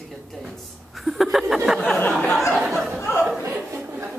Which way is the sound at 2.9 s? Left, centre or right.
Left.